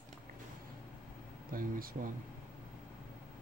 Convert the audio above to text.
Time is 1.